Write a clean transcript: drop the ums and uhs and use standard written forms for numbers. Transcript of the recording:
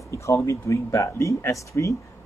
Economy doing badly, S3.